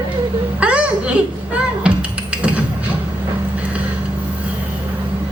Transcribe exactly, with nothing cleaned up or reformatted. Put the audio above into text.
เออเออ